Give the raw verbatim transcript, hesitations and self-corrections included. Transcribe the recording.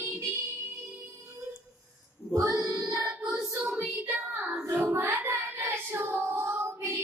పుల్లకుసుమిత ద్రుమదళ.